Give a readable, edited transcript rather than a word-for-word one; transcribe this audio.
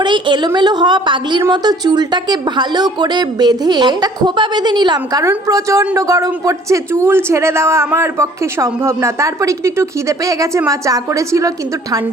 এই এলোমেলো হওয়া পাগলির মতো চুলটাকে ভালো করে বেঁধে একটা খোপা বেঁধে নিলাম, কারণ প্রচণ্ড গরম পড়ছে, চুল ছেড়ে দেওয়া আমার পক্ষে সম্ভব না। তারপর একটু একটু খিদে পেয়ে গেছে, মা চা করেছিল কিন্তু ঠান্ডা।